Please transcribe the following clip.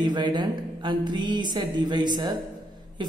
Dividend and 3 is a divisor. If